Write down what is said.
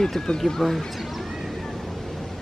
Погибают.